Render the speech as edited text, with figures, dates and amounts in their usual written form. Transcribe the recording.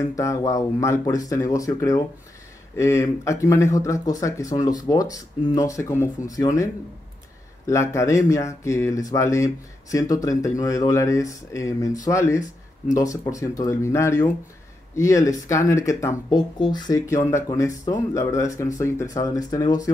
Wow, mal por este negocio, creo. Aquí maneja otra cosa que son los bots, no sé cómo funcionen. La academia, que les vale $139 mensuales, un 12% del binario. Y el escáner, que tampoco sé qué onda con esto. La verdad es que no estoy interesado en este negocio.